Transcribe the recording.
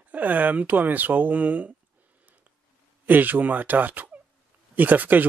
Mtu ameswaumu Jumatatu ikafika.